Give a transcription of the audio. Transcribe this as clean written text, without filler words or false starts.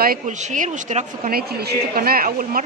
Like وال share واشتراك في قناتي اللي يشوف القناة أول مرة.